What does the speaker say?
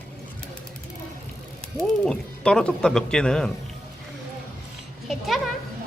오, 떨어졌다 몇 개는. 괜찮아.